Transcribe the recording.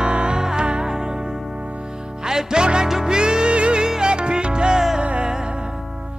I don't like to be a Peter.